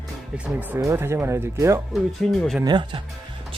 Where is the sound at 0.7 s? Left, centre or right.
Right.